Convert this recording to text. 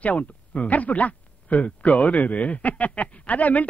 ಉಂಟು, ಕರ್ಸ್ಬಿಡ್ಲಾ? ಕೌನೇ ರೇ? ಅದೇ.